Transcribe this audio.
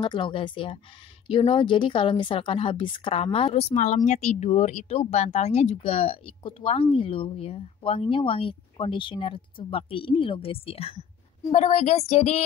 Loh guys ya. You know, jadi kalau misalkan habis keramas terus malamnya tidur itu bantalnya juga ikut wangi loh ya. Wanginya wangi conditioner Tsubaki ini loh guys ya. By the way guys, jadi